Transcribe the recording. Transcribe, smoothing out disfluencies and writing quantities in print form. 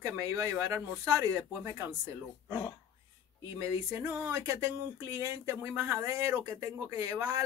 Que me iba a llevar a almorzar y después me canceló. Y me dice: "No, es que tengo un cliente muy majadero que tengo que llevar".